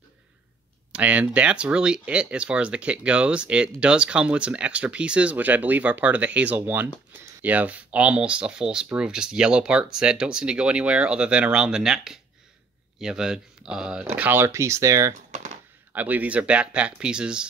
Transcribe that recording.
And that's really it as far as the kit goes. It does come with some extra pieces, which I believe are part of the Hazel 1. You have almost a full sprue of just yellow parts that don't seem to go anywhere other than around the neck. You have a collar piece there. I believe these are backpack pieces.